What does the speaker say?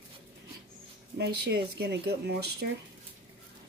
Make sure it's getting a good moisture.